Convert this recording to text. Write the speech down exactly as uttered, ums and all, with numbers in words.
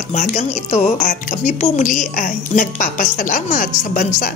Umagang ito at kami po muli ay nagpapasalamat sa bansa.